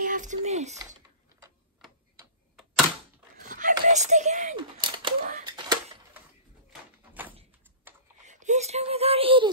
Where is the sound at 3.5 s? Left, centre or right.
Right.